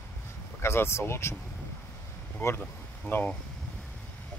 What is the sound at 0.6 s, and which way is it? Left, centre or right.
Speech, left.